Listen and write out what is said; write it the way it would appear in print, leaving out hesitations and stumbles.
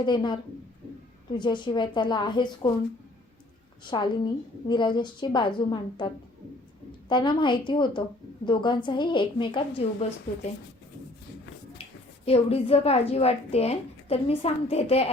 देणार? तुझ्याशिवाय त्याला आहेच कोण? शालिनी विराजसची बाजू मांडतात. त्यांना माहिती होतं दोघांचाही एकमेकात जीव बसतो ते. एवढीच जर काळजी वाटतेय तर मी सांगते ते.